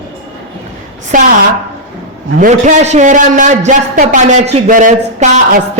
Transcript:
6. मोठ्या शहरांना जास्त पाण्याची गरज का असते?